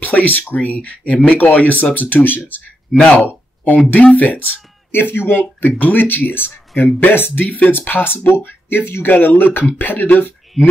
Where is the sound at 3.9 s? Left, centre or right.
Left.